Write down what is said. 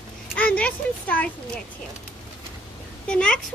And there's some stars in there too. The next